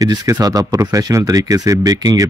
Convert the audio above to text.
कि जिसके साथ आप प्रोफेशनल तरीके से बेकिंग के